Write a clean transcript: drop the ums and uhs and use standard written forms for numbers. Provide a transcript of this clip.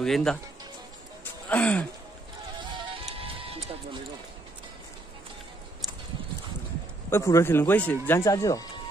पुग्यो नि त। ओइ, फुटबल खेल्नु कोही जान्छ आज?